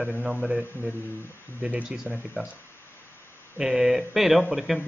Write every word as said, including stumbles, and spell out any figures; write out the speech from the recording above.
El nombre del, del hechizo en este caso. Eh, pero, por ejemplo,